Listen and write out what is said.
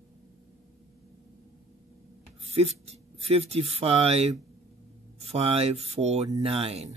50, 55 549.